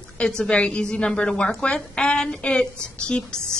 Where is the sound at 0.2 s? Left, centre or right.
Centre.